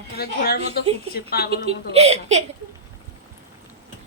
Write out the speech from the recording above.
ঘোড়ার মতো ফুটছে, পাগলের মতো কথা।